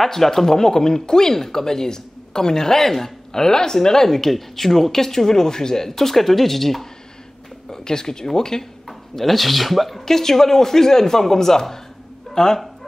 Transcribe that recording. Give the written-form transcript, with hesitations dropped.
Ah, tu la traites vraiment comme une queen, comme elles disent. Comme une reine. Là, c'est une reine. Qu'est-ce que tu veux lui refuser? Tout ce qu'elle te dit, tu dis, qu'est-ce que tu... Ok. Là, tu dis, bah, qu'est-ce que tu vas lui refuser à une femme comme ça? Hein?